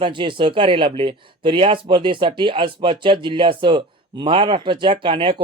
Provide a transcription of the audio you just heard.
सहकार्य लाभले. तर या स्पर्धेसाठी आसपासच्या जिल्ह्यासह महाराष्ट्राच्या.